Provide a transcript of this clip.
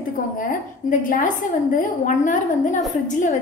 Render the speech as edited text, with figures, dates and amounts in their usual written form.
எடுத்துக்கோங்க. இந்த கிளாஸை வந்து 1 hour வந்து நான் ஃப்ரிட்ஜில்.